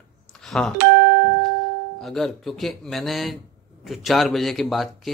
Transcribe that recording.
हाँ, अगर क्योंकि मैंने जो 4 बजे के बाद के।